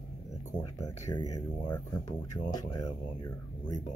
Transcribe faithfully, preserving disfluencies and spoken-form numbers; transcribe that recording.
And of course, back here you have your wire crimper, which you also have on your rebar.